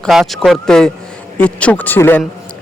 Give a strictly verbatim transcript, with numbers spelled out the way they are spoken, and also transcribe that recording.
কাজ করতে ইচ্ছুক ছিলেন।